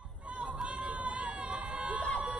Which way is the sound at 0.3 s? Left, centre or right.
Right.